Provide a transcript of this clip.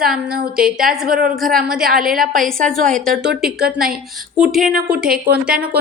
होते. त्याचबरोबर घरामध्ये आलेला पैसा जो आहे तर तो टिकत नाही. कुठे ना कुठे कोणत्या ना.